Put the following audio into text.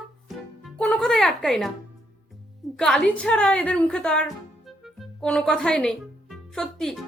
কোনো কথাই আটকাই না। গালি ছাড়া এদের মুখে তো আর কোনো কথাই নেই সত্যি।